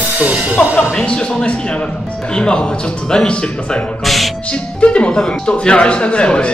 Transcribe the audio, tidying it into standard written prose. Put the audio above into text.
そうそう。練習そんなに好きじゃなかったんですよ。今はちょっと何してるかさえ分かんない。知ってても多分2つ下ぐらいまで。